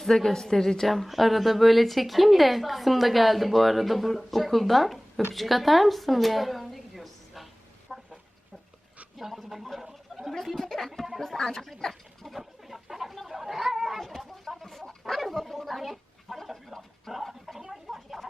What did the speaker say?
Size göstereceğim. Arada böyle çekeyim de kızım da geldi bu arada bu okuldan. Öpücük atar mısın bir?